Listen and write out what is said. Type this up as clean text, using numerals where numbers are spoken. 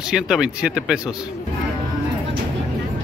127 pesos.